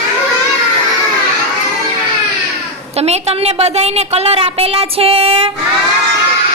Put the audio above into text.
તો મેં તમને બધાયને કલર આપેલા છે.